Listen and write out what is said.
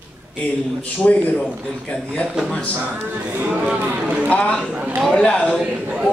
El suegro del candidato Massa ha hablado.